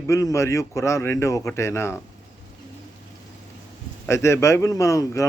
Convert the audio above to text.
Bible మరియు ఖురాన్ రెండు ఒకటేనా? అయితే బైబిల్ మనం